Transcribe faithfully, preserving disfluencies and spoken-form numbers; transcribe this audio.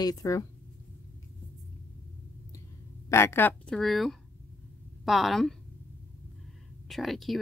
Through. Back up through bottom. Try to keep